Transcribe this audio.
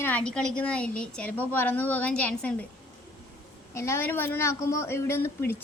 ആടിക്കളിക്കുന്നതല്ലേ, ചിലപ്പോൾ പറന്നു പോകാൻ ചാൻസ് ഉണ്ട്. എല്ലാവരും ബലൂൺ ആക്കുമ്പോൾ ഇവിടെ ഒന്ന് പിടിച്ച്.